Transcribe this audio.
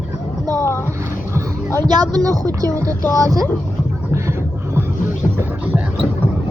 Ну, а я би не хотів до того. Дуже страшенно.